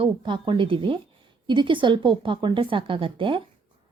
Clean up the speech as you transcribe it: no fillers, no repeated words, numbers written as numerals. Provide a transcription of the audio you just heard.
ಉಪ್ಪು ಹಾಕ್ಕೊಂಡಿದ್ದೀವಿ. ಇದಕ್ಕೆ ಸ್ವಲ್ಪ ಉಪ್ಪು ಹಾಕ್ಕೊಂಡ್ರೆ ಸಾಕಾಗತ್ತೆ.